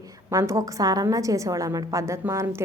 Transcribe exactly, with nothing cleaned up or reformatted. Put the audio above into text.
మంత్కి ఒకసారన్నా చేసేవాళ్ళు అనమాట. పద్ధతి మానం.